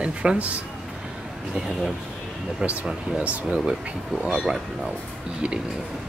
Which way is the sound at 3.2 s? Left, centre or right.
Right.